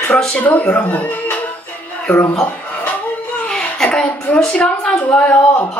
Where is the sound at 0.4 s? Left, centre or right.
Left.